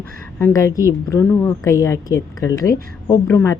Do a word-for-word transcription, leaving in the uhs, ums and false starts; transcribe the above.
ಹಾಗಾಗಿ ಇಬ್ಬರೂ ಕೈ ಹಾಕಿ ಎತ್ಕೊಳ್ರಿ, ಒಬ್ಬರು ಮಾತ್ರ.